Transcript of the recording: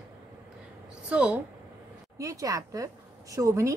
सो ये चैप्टर शोभनी।